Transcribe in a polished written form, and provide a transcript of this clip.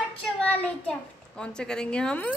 कौन से करेंगे हम?